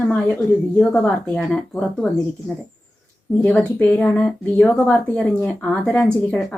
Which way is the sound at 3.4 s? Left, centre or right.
Centre.